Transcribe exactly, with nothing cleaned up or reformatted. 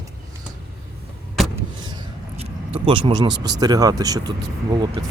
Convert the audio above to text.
Також можна спостерігати, що тут було.